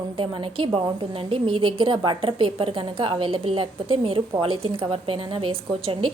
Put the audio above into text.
ఉంటే మనకి బాగుంటుందండి. మీ దగ్గర బటర్ పేపర్ కనుక అవైలబుల్ లేకపోతే మీరు పాలిథిన్ కవర్ పైన వేసుకోవచ్చండి.